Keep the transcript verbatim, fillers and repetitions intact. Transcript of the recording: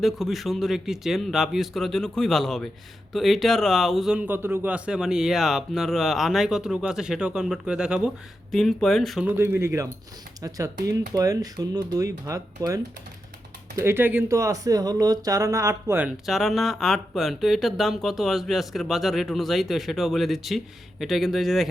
খুবই সুন্দর একটি chain, rough use করার জন্য খুবই ভালো হবে। তো এইটার ওজন কতটুকু আছে, মানে ইয়া আপনার আনাই কতটুকু আছে সেটাও কনভার্ট করে দেখাবো। তিন পয়েন্ট শূন্য দুই মিলিগ্রাম। আচ্ছা, তিন পয়েন্ট শূন্য দুই ভাগ পয়েন্ট, তো এটা কিন্তু আছে হলো চার আনা আট পয়েন্ট, চার আনা আট পয়েন্ট। তো এটার দাম কত আসবে আজকের বাজার রেট অনুযায়ী, তো সেটাও বলে দিচ্ছি। এটা কিন্তু এই যে দেখেন।